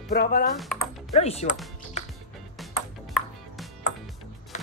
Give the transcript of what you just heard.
Provala. Bravissimo.